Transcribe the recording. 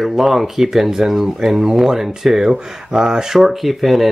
Long key pins in 1 and 2. Short key pin